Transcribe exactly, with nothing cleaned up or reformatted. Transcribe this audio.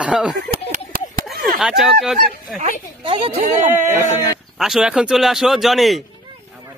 আচ্ছা ওকে ওকে, আসো এখন চলে আসো জনি।